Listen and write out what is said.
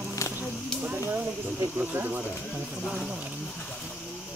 Nanti close itu ada.